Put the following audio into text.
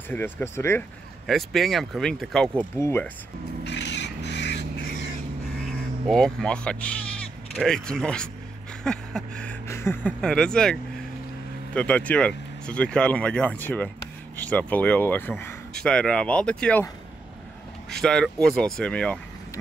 Skaties, kas tur ir. Es pieņemu, ka viņi te kaut ko būvēs. O, mahačs. Ej, tu nost. Redzēji? Tev tā ķivera. Tas bija Kārlim vajag jaunu ķiveru. Šitā pa lielu, laikam. Šitā ir Valdeķa iela. Šitā ir Ozolciema iela.